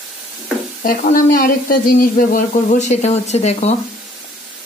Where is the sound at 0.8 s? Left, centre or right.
Left.